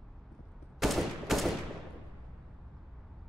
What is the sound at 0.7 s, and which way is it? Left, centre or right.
Fusillade, centre.